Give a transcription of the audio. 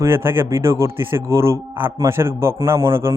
শুয়ে থাকে ভিডিও করতেছে গরু 8 মাসের বকনা মনে করেন।